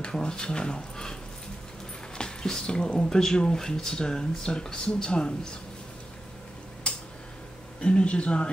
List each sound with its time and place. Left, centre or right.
0.0 s speech: centre
2.1 s speech: centre
3.1 s speech: centre
7.8 s speech: left